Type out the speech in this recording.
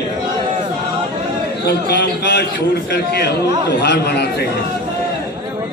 सब काम काज छोड़ करके हम लोग त्योहार मनाते हैं।